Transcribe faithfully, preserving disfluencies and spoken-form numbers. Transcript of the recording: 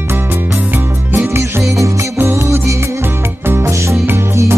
И в движениях не будет ошибки.